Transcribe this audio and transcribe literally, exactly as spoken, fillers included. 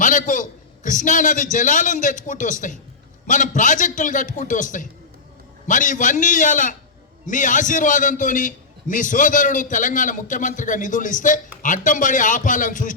మనకు కృష్ణానది జలాలను తెచ్చుకుంటూ వస్తాయి, మనం ప్రాజెక్టులు కట్టుకుంటూ వస్తాయి. మరి ఇవన్నీ ఇవాళ మీ ఆశీర్వాదంతో మీ సోదరుడు తెలంగాణ ముఖ్యమంత్రిగా నిధులు ఇస్తే అడ్డం పడి ఆపాలని చూసి.